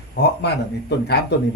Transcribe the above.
เหาะมานั่นนี่ต้นขามต้นนี้